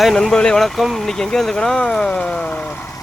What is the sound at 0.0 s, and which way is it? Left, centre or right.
Speech, centre.